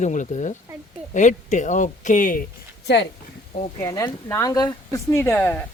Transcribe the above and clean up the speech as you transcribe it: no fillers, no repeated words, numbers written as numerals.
உங்களுக்கு? 8. ஓகே, சரி, ஓகே. நாங்கள் கிருஷ்ணிட.